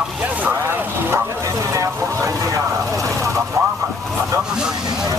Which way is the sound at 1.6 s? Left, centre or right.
Right.